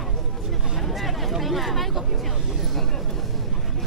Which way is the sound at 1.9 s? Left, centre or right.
Centre.